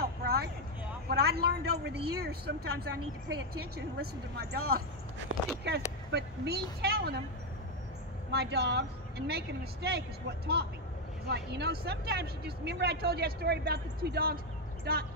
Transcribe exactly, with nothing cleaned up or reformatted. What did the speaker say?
Right? Yeah. But I learned over the years, sometimes I need to pay attention and listen to my dog. Because, but me telling them my dogs and making a mistake is what taught me. It's like, you know, sometimes you just, remember I told you that story about the two dogs, Doc?